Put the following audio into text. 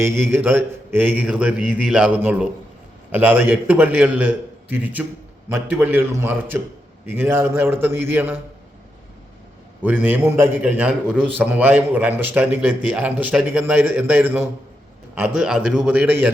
ഏകീകൃത രീതിയിലാകുന്നുള്ളൂ. അല്ലാതെ 8 പള്ളികളിൽ തിരിച്ചും മറ്റു പള്ളികളിൽ മറിച്ചും ഇങ്ങനെയാകുന്ന എവിടുത്തെ നീതിയാണ്? ഒരു നിയമം ഉണ്ടാക്കി കഴിഞ്ഞാൽ ഒരു സമവായം, ഒരു അണ്ടർസ്റ്റാൻഡിങ്ങിലെത്തി. ആ അണ്ടർസ്റ്റാൻഡിങ് എന്തായിരുന്നു? അത് അതിരൂപതയുടെ.